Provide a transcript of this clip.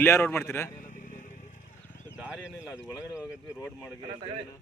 ಇಲ್ಲಿ ಯಾರು ರೋಡ್ ಮಾಡ್ತೀರಾ? ದಾರಿ ಏನಿಲ್ಲ, ಅದು ಒಳಗಡೆ ಹೋಗೋದು ರೋಡ್ ಮಾಡೋಕೆ.